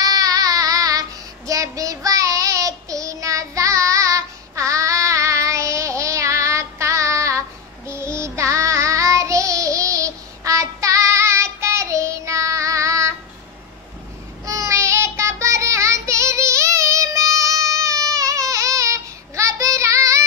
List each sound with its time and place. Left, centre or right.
0.0 s child singing: right
14.4 s child singing: right